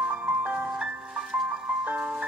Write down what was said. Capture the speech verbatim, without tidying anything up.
(no speech)